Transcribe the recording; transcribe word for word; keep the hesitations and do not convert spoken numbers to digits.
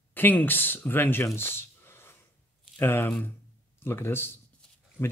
King's Vengeance. Um, look at this.